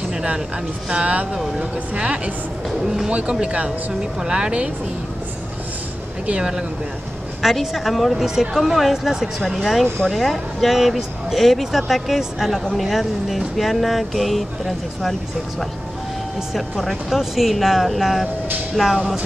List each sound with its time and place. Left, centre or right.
0.1 s vehicle: centre
0.8 s speech: right
2.8 s speech: centre
3.1 s speech: right
6.2 s speech: right
7.4 s speech: centre
16.5 s speech: centre